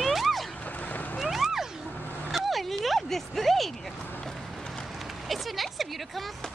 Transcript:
Oh, I love this thing. It's so nice of you to come.